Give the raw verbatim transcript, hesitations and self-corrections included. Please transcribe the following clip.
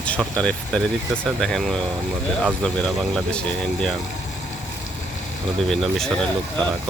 সরকার ইফতারি দিতেছে। দেখেন, আমাদের আজনবীরা, বাংলাদেশি, ইন্ডিয়ান, বিভিন্ন মিশরের লোক তারা।